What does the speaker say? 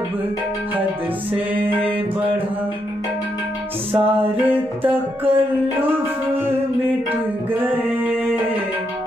हद से बढ़ा, सारे तकल्लुफ मिट गए।